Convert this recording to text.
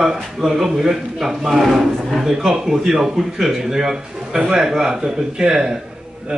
เราก็เหมือนกับกลับมาอยู่ในครอบครัวที่เราคุ้นเคยนะครับครั้งแรกก็อาจจะเป็นแค่